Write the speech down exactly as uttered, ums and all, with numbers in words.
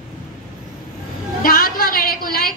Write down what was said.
ढात वगैरे कुलाई।